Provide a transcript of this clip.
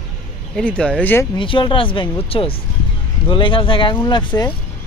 এটি তো হয় ওই যে mutual trust bank, বুঝছোস? দোলাইখাল থেকে আগুন লাগছে।